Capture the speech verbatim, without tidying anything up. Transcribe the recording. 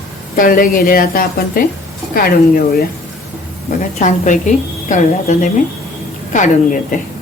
तळले गेले, आता आपण ते काढून घेऊया. बघा, छानपैकी तळले, आता ते मी काढून घेते.